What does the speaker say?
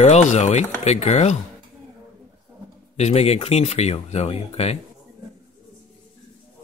Girl, Zoe. Big girl. Just make it clean for you, Zoe, okay?